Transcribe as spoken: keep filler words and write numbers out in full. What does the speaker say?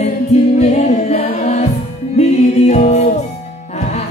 En tinieblas, mi Dios.